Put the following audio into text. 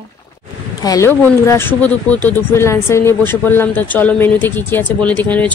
Hello বন্ধুরা, শুভ দুপুর। তো দুপুরে লাঞ্চ নিয়ে বসে পড়লাম। তো চলো মেনুতে কি কি আছে বলে। এখানে রয়েছে।